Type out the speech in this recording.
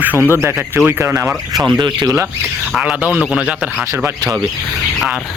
সুন্দর দেখাচ্ছে, ওই কারণে আমার সন্দেহ হচ্ছে এগুলা আলাদা অন্য কোনো জাতের হাঁসের বাচ্চা হবে। আর